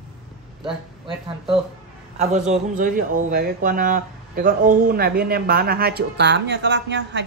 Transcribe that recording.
Đây, West Hunter. À, vừa rồi không giới thiệu về cái con Ohun này, bên em bán là 2,8 triệu nha các bác nhá.